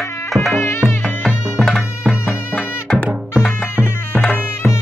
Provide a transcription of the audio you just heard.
(no speech)